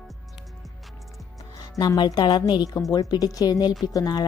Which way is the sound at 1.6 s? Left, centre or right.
Left.